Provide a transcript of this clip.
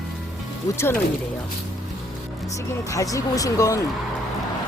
5,000원이래요. 지금 가지고 오신 건.